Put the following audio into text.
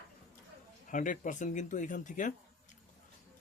100% কিন্তু এখান থেকে।